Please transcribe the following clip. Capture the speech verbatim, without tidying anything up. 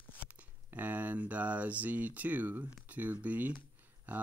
and uh, Z two to be